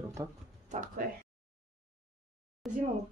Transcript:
Jel tako? Tako je. Uzimamo.